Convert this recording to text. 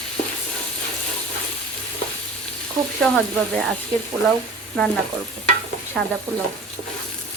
খুব সহজভাবে আজকের পোলাও রান্না করব, সাদা পোলাও।